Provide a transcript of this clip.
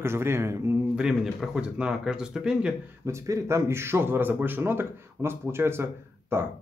Же времени проходит на каждой ступеньке, но теперь там еще в два раза больше ноток. У нас получается та.